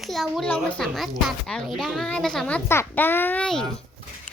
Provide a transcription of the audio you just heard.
คืออาวุธเรามันสามารถตัดอะไรได้ มันสามารถตัดได้